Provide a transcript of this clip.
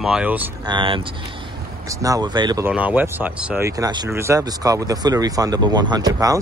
Miles, and it's now available on our website. So you can actually reserve this car with a fully refundable £100.